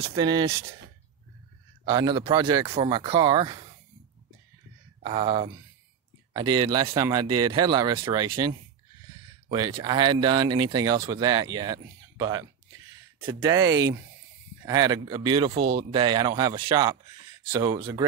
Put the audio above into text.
Finished another project for my car. Last time I did headlight restoration, which I hadn't done anything else with that yet, but today I had a beautiful day. I don't have a shop, so it was a great